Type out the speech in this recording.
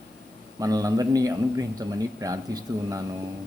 మనల్ని అందరినీ అనుగ్రహించమని ప్రార్థిస్తూ ఉన్నాను.